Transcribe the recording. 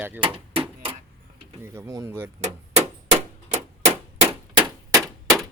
กอยู่บ่ นี่ก็มุ่นเบิด